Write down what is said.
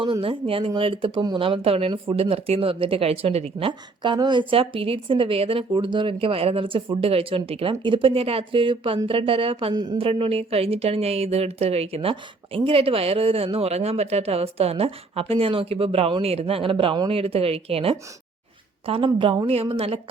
തോന്നുന്നു ഞാൻ നിങ്ങളടുത്ത് ഇപ്പോൾ മൂന്നാമത്തെ തവണയാണ് ഫുഡ് നിർത്തിയെന്ന് പറഞ്ഞിട്ട് കഴിച്ചുകൊണ്ടിരിക്കുന്നത്. കാരണം എന്ന് വെച്ചാൽ പീരീഡ്സിൻ്റെ വേദന കൂടുന്നതോറും എനിക്ക് വയറ് നിറച്ച് ഫുഡ് കഴിച്ചുകൊണ്ടിരിക്കണം. ഇതിപ്പോൾ ഞാൻ രാത്രി ഒരു 12:30 12 മണി കഴിഞ്ഞിട്ടാണ് ഞാൻ ഇത് എടുത്ത് കഴിക്കുന്നത്. ഭയങ്കരമായിട്ട് വയറുവേദന വന്ന് ഉറങ്ങാൻ പറ്റാത്ത അവസ്ഥ വന്ന്. അപ്പം ഞാൻ നോക്കിയപ്പോൾ ബ്രൗണി ഇരുന്ന്, അങ്ങനെ ബ്രൗണി എടുത്ത് കഴിക്കുകയാണ്. കാരണം ബ്രൗണി ആകുമ്പോൾ നല്ല